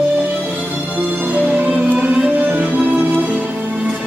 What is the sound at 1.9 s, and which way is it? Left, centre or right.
Music, right.